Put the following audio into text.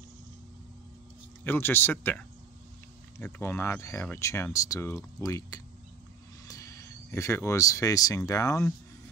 It'll just sit there. It will not have a chance to leak. If it was facing down,